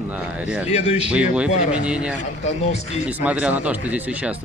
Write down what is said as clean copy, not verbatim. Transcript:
На реальное боевое применение. Несмотря на то, что здесь участвуют